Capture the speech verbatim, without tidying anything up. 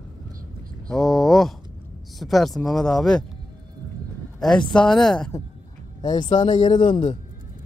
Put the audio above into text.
Oo, süpersin Mehmet abi. Efsane. Efsane geri döndü.